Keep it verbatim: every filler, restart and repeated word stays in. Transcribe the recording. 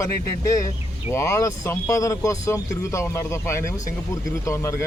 పని ఏంటంటే వాళ్ళ సంపాదన కోసం తిరుగుతూ ఉన్నారు తప్ప, ఆయన ఏమో సింగపూర్ తిరుగుతూ ఉన్నారు.